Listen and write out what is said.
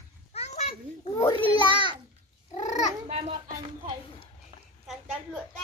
Gorilla. បែរមាត់អញថៃ។ តែលក់។